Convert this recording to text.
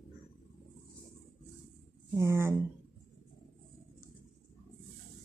Yan.